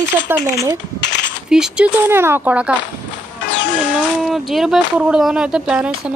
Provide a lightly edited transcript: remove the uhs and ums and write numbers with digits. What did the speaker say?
తీసేస్తాను నేను ఫిస్ట్తోనే నా కొడక. నేను 0/4 కూడా అయితే ప్లాన్ వేస్తాను.